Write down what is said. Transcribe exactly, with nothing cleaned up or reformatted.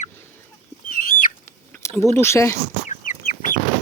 Буду ще.